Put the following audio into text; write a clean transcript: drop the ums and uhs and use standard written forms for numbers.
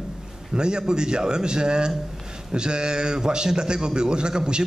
No i ja powiedziałem, że właśnie dlatego było, że na kampusie